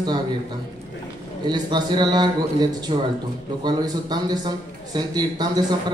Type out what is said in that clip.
Estaba abierta. El espacio era largo y de techo alto, lo cual lo hizo sentir tan desamparado.